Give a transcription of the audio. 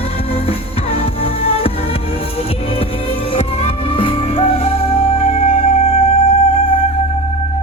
อะไรอีก